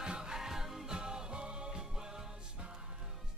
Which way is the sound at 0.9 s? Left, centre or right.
Right.